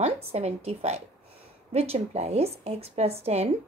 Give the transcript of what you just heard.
75, which implies x plus 10.